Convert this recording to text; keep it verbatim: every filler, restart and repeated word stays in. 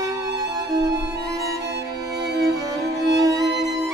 (no speech)